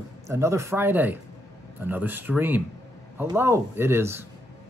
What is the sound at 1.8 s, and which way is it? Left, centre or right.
Speech, centre.